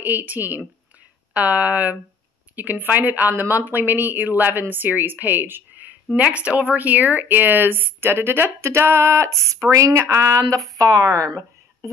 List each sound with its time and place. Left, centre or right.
0.0 s speech: right
10.8 s speech: right